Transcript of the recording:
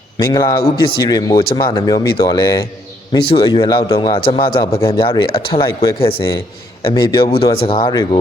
မင်္ဂလာဦးပစ္စည်းတွေမို့ကျမနှမျောမိတော့လဲမိစုအရွယ်လောက်တုန်းကကျမကြောင့်ပကံပြားတွေအထက်လိုက်ကွဲခဲ့စဉ်အမေပြောဘူးသောစကားတွေကို။